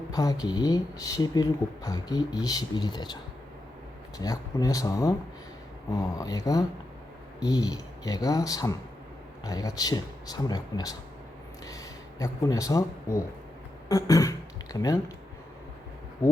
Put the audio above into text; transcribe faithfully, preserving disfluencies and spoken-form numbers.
곱하기 십일 곱하기 이십일이 되죠. 자, 약분해서 어, 얘가 이, 얘가 삼, 아, 얘가 칠, 삼으로 약분해서 약분해서 오. 그러면.